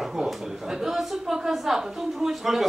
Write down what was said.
Голоса или как? Голосуют пока за, потом против. Сколько?